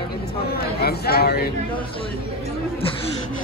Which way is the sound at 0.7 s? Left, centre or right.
Left.